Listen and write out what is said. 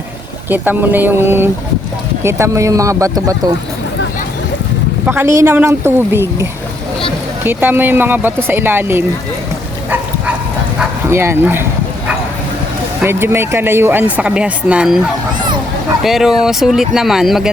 Kita mo yung mga bato-bato. Pakalinaw ng tubig. Kita mo yung mga bato sa ilalim. Yan. Medyo may kalayuan sa kabihasnan. Pero sulit naman. Maganda.